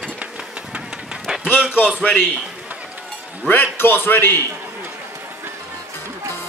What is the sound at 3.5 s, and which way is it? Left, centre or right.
Speech, left.